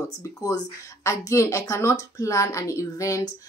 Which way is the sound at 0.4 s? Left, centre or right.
Left.